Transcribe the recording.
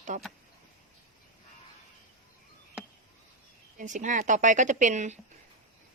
ตอบ เป็น15ต่อไปก็จะเป็น